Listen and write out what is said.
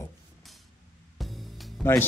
Nice.